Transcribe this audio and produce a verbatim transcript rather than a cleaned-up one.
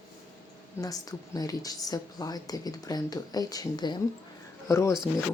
Наступна річ — це плаття від бренду H and M розміру.